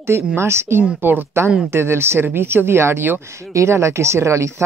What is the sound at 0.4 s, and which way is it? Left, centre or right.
A man's voice, right.